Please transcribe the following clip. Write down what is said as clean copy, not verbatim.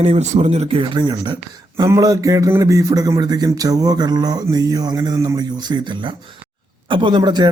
Events പറഞ്ഞൊരു catering ഉണ്ട്. നമ്മൾ കേറ്ററിങ്ങിന് ബീഫ് എടുക്കുമ്പോഴത്തേക്കും ചവ്വോ കരളോ നെയ്യോ അങ്ങനെയൊന്നും നമ്മൾ യൂസ് ചെയ്യത്തില്ല. അപ്പോൾ നമ്മുടെ